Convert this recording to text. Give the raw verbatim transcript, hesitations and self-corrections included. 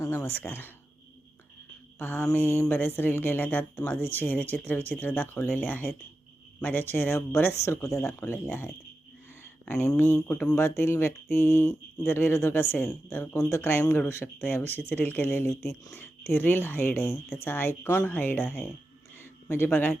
नमस्कार. पहा, मी बरेच रील केल्या, त्यात माझे चेहरे चित्रविचित्र दाखवलेले आहेत. माझ्या चेहऱ्यावर बऱ्याच सुरकुत्या दाखवलेल्या आहेत. आणि मी कुटुंबातील व्यक्ती जर विरोधक असेल तर कोणतं क्राईम घडू शकतं याविषयीची रील केलेली होती. ती रील हाईड आहे, त्याचा आयकॉन हाईड आहे. म्हणजे बघा.